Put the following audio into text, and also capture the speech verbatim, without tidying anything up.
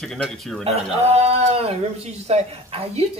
Chicken nugget cheer right now, y'all. Uh, remember she used to say, I used to.